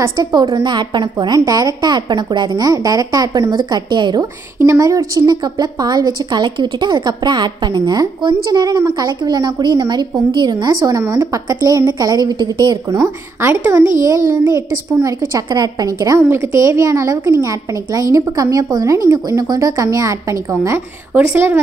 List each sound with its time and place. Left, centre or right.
0.2 s a woman's voice: right
4.7 s a woman's voice: right
7.8 s a woman's voice: right
8.2 s a woman's voice: right
13.4 s a woman's voice: right
16.2 s a woman's voice: right